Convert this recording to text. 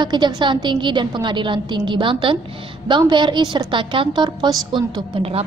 Kejaksaan Tinggi dan Pengadilan Tinggi Banten, Bank BRI, serta kantor pos untuk penerapan.